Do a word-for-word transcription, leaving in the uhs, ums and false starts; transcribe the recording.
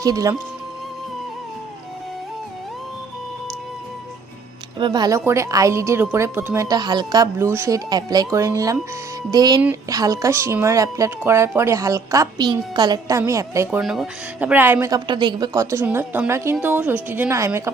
দিলাম। এবার ভালো করে আইলিডের উপরে প্রথমে একটা হালকা blue shade apply করে নিলাম। দেন হালকা শিমার অ্যাপ্লাই করার পরে হালকা পিঙ্ক কালারটা আমি অ্যাপ্লাই করে নেবো। তারপরে আই মেকআপটা দেখবে কত সুন্দর। তোমরা কিন্তু ষষ্ঠীর জন্য আই মেকআপ।